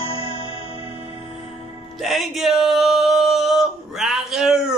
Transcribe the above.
Thank you! Rock and